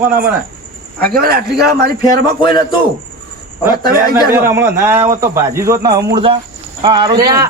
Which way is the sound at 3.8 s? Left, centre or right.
Right.